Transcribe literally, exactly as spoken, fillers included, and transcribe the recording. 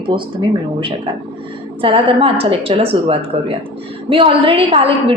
Post तुम्ही मिळवू शकाल. चला तर मग आजच्या लेक्चरला सुरुवात करूयात. मी ऑलरेडी काल एक.